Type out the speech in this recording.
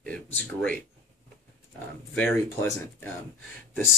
It was great. Very pleasant. The